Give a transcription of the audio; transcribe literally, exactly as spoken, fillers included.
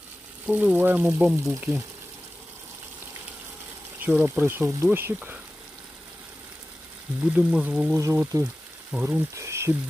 Поливаємо бамбуки. Вчора прийшов дощик. Будемо зволожувати ґрунт ще.